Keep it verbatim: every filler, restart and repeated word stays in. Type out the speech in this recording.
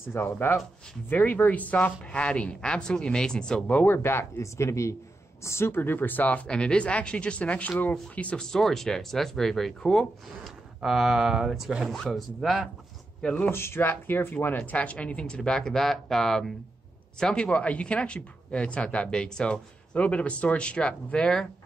Is all about. Very, very soft padding. Absolutely amazing. So lower back is gonna be super duper soft, and it is actually just an extra little piece of storage there. So that's very, very cool. Uh, let's go ahead and close that. Got a little strap here if you wanna attach anything to the back of that. Um, some people, uh, you can actually, it's not that big. So a little bit of a storage strap there.